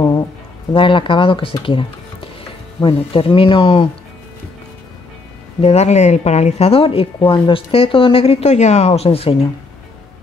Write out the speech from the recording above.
Dar el acabado que se quiera. Bueno, termino de darle el paralizador y cuando esté todo negrito ya os enseño.